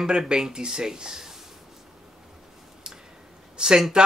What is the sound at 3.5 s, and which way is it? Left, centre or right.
Speech, centre.